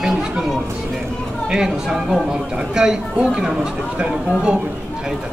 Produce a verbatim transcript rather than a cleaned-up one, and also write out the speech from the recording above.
目につくのはですね、エーのさんごーまるって赤い大きな文字で機体の後方部に書いてあ